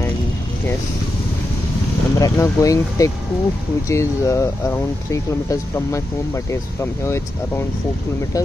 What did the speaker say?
And yes, I'm right now going Teku, which is around 3 kilometers from my home, but yes, from here it's around 4 kilometers.